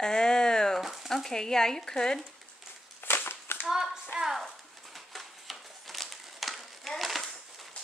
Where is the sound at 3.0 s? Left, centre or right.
Left.